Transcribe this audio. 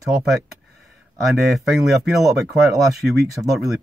topic. And finally, I've been a little bit quiet the last few weeks. I've not really